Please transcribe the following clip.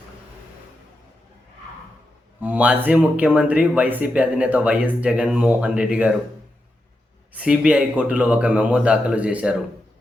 మాజీ ముఖ్యమంత్రి వైసీపీ అధినేత వైఎస్ జగన్మోహన్ రెడ్డి గారు సిబిఐ కోర్టులో ఒక మెమో దాఖలు చేశారు.